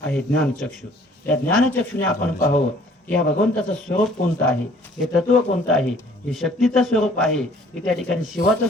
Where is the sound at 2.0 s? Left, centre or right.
Left.